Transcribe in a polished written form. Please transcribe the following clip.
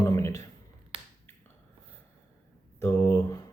Minute. তো।